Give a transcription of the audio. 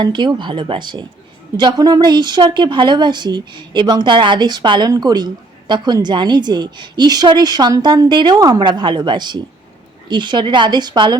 কেও ভালোবাসে। যখন আমরা ঈশ্বরকে ভালোবাসি এবং তার আদেশ পালন করি, তখন জানি যে ঈশ্বরের সন্তানদেরও আমরা ভালোবাসি। ঈশ্বরের আদেশ পালন।